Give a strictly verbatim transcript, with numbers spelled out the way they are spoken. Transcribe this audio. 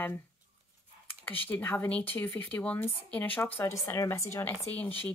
Um, because she didn't have any two fifty ones in her shop, so I just sent her a message on Etsy and she